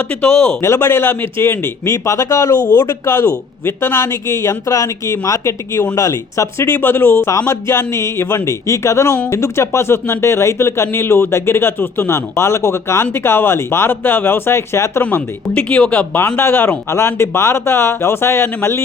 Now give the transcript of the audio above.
ఉత్పత్తితో నిలబడేలా మీరు చేయండి. మీ పథకాలు ఓటుకు కాదు, విత్తనానికి, యంత్రానికి, మార్కెట్కి ఉండాలి. సబ్సిడీ బదులు సామర్థ్యాన్ని ఇవ్వండి. ఈ కథనం ఎందుకు చెప్పాల్సి వస్తుందంటే రైతుల కన్నీళ్లు దగ్గరగా చూస్తున్నాను. వాళ్ళకు ఒక కాంతి కావాలి. భారత వ్యవసాయ క్షేత్రం అంది ఫుడ్కి ఒక భాండాగారం. అలాంటి భారత వ్యవసాయాన్ని మళ్ళీ